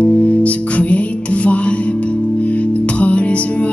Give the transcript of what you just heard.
So create the vibe, the party's arrived.